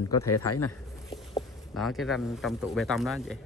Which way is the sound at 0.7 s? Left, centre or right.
Centre.